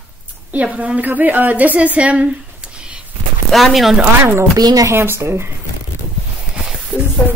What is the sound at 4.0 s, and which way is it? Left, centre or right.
Speech, right.